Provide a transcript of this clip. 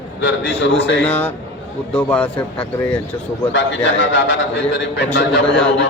शिवसेना उद्धव बाळासाहेब ठाकरे यांच्यासोबत जे आहे, म्हणजे पक्षफुटाच्या आधी.